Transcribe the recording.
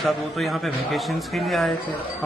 वो तो यहाँ पे वेकेशंस के लिए आए थे।